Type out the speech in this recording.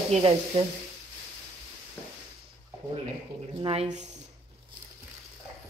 देखिएगा इसको। खोल लें, खोल लें। नाइस।